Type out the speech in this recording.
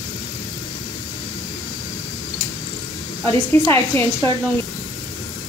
और इसकी side change कर दूँगी।